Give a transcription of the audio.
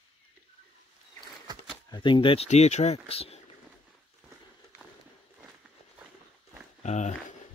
I think that's deer tracks.